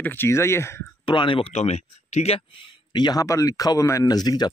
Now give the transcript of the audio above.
एक चीज़ है ये पुराने वक्तों में, ठीक है। यहाँ पर लिखा हुआ, मैं नज़दीक जाता।